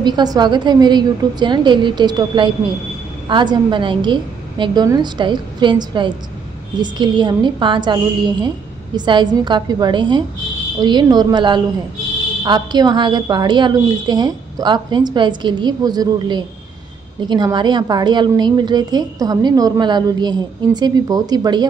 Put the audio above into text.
सभी का स्वागत है मेरे YouTube channel daily taste of life में। आज हम बनाएंगे McDonald style French fries, जिसके लिए हमने 5 आलू लिए हैं। ये साइज़ में काफ़ी बड़े हैं और ये नॉर्मल आलू हैं। आपके वहाँ अगर पहाड़ी आलू मिलते हैं तो आप फ्रेंच फ्राइज़ के लिए वो ज़रूर लें, लेकिन हमारे यहाँ पहाड़ी आलू नहीं मिल रहे थे तो हमने नॉर्मल आलू लिए हैं। इनसे भी बहुत ही बढ़िया।